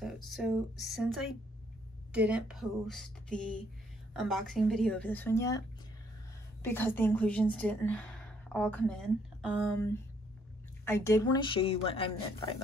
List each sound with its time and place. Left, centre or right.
0.0 s a woman's voice: centre
6.6 s a woman's voice: centre